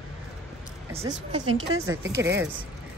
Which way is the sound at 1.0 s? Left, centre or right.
Centre.